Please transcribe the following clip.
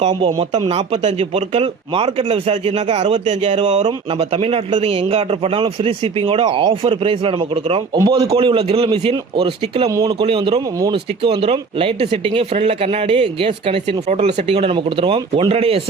Combo மொத்தம் 45 பொருட்கள். மார்க்கெட்டில் விசாரிச்சீங்கன்னாக்கா 65,000 ரூபா வரும். நம்ம தமிழ்நாட்டில் நீங்கள் எங்கே ஆர்டர் பண்ணாலும் ஃப்ரீ ஷிப்பிங்கோட ஆஃபர் பிரைஸில் நம்ம கொடுக்குறோம். 9 கோழி உள்ள கிரில் மிஷின், ஒரு ஸ்டிக்கில் 3 கோழி வந்துடும், 3 ஸ்டிக்கு வந்துடும். லைட்டு செட்டிங்கு, ஃப்ரண்ட்ல கண்ணாடி, case connection, total செட்டிங்கோட நம்ம கொடுத்துருவோம். 1.5 அடி.